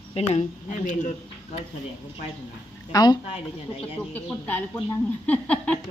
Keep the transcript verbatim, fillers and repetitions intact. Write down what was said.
เป็นหยัง ให้เวนรถเราแสดงลงไปพุ่นน่ะ เอ้า ใต้หรือจังได กระตุกจะคนตายหรือคนนั่ง จ